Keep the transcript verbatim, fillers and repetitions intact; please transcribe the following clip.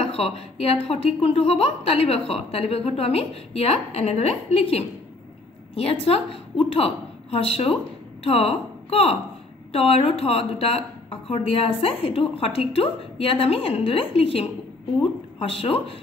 ইয়াত সঠিক কোনটো হ'ব? তালিবাস। তালিবাসটো আমি ইয়াত এনেদৰে লিখিম। ইয়াত চোৱা, উঠক, হস্ৰৌ থ ক, ত আৰু থ দুটা আখৰ দিয়া আছে, সেইটো সঠিকটো ইয়াত আমি এনেদৰে লিখিম। উঠ হস্ৰৌ।